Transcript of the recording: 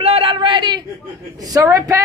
Blood already. So repent.